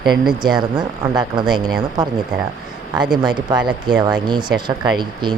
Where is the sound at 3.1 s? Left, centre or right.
Centre.